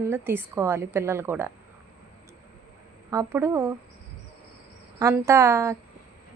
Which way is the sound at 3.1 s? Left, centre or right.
Centre.